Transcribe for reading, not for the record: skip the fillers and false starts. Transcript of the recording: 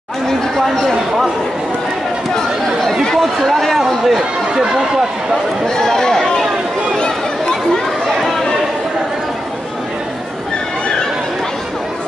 Et tu comptes sur l'arrière, André. Tu es devant toi, tu passes sur l'arrière.